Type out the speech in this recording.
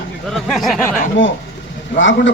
అమ్మో రాకుండా.